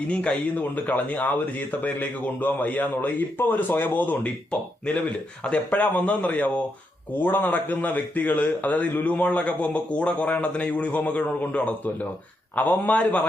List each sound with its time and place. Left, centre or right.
0.1 s a man's voice: centre